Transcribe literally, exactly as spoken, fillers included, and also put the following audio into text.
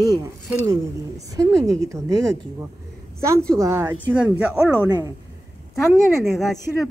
생명력이, 생명력이 더 내가 기고, 쌍추가 지금 이제 올라오네. 작년에 내가 씨를